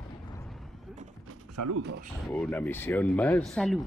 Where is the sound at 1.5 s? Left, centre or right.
Right.